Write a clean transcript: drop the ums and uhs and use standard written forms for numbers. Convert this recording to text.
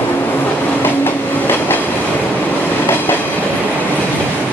(no speech)